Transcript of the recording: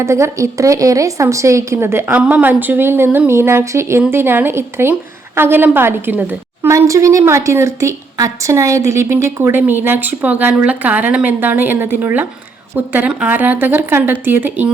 ആരാധകർ ഇത്രയേറെ സംശയിക്കുന്നത്. അമ്മ മഞ്ജുവിൽ നിന്നും മീനാക്ഷി എന്തിനാണ് ഇത്രയും അകലം പാലിക്കുന്നത്? മഞ്ജുവിനെ മാറ്റി നിർത്തി അച്ഛനായ ദിലീപിന്റെ കൂടെ മീനാക്ഷി പോകാനുള്ള കാരണം എന്താണ് എന്നതിനുള്ള ഉത്തരം ആരാധകർ കണ്ടെത്തിയത്.